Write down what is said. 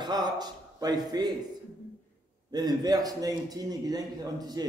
Hearts by faith. Then in verse 19 he goes on to say,